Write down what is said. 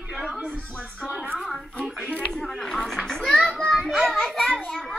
Girls, what's going on? Are you guys having an awesome sleepover?